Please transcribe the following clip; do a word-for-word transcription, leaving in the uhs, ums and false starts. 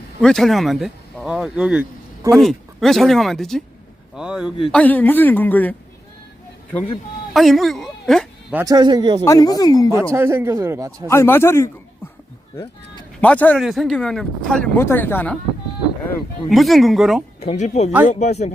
왜 촬영하면 안 돼? 아, 여기 그, 아니, 왜 촬영하면 안 되지? 아, 여기 아니, 무슨 근거예요? 경집 아니, 뭐, 예? 마찰 생겨서. 아니, 무슨 근거로? 마찰 생겨서 그래, 마찰. 아니, 마찰이 예? 마찰이 생기면은 촬영 못하게 하나? 에휴, 그 무슨 근거로? 경지법 위협 발생.